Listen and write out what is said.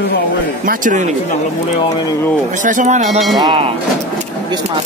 Majer ini iki. Nang lemune wong ngene lho. Wis iso mana Bang? Wah. Wis.